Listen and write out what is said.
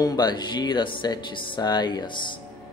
Pombagira Sete Saias.